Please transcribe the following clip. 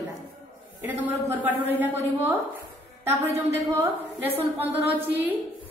ଏଇଟା ତମର ଘର ପାଠ ରହିଲା, କରିବ। ତାପରେ ଯୋଉ ଦେଖ, ଲେସନ 15 ଅଛି।